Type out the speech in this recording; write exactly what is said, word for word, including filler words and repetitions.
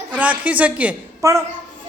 રાખી શકીએ, પણ.